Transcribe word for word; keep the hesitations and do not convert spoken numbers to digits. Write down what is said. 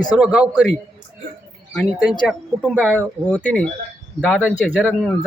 सर्व गावकरी आणि त्यांच्या कुटुंबा वतीने दादांचे जरंग.